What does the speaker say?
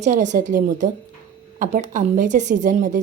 रसातले मोदक आपण आंब्याच्या सीझनमध्ये.